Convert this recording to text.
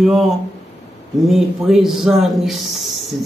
Ni prezan, ni.